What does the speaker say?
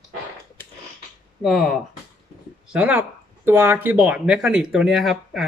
ก็ สำหรับตัวคีย์บอร์ด mechanic ตัวนี้ครับ